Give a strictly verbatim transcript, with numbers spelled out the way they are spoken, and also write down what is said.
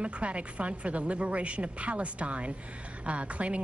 Democratic Front for the Liberation of Palestine, uh, claiming.